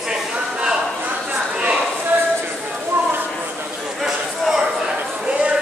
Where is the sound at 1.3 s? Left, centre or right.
Right.